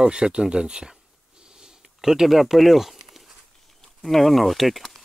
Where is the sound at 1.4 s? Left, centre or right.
Centre.